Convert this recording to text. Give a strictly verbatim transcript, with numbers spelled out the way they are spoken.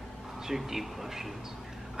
These are deep questions.